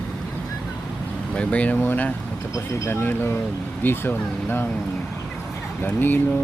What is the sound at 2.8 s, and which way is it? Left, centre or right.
Speech, left.